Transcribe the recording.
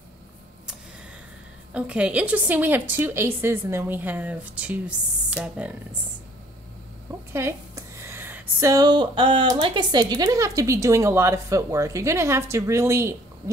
Okay, interesting. We have two aces and then we have 2 sevens. Okay. So, like I said, you're going to have to be doing a lot of footwork. You're going to have to really,